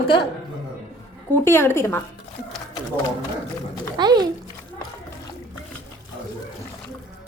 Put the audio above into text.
നമുക്ക് കൂട്ടി അങ്ങോട്ട് തിരുമാം.